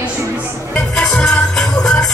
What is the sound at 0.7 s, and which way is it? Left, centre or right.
Music, centre.